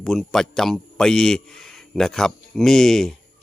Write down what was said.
บุญประจำปี นะครับ มี